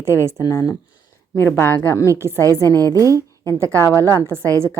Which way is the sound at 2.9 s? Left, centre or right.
Right.